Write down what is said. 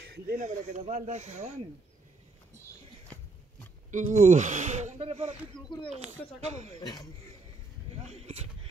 دینه به لکه د بال داسې روان.